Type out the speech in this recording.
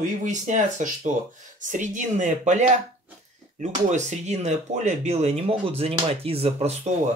И выясняется, что срединные поля, любое срединное поле белые не могут занимать из-за простого